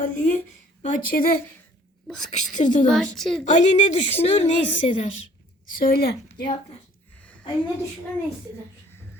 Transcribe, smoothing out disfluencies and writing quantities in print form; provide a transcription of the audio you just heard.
Ali'yi bahçede sıkıştırdılar. Bahçede. Ali ne düşünür, ne hisseder? Söyle. Cevap ver. Ali ne düşünür, ne hisseder?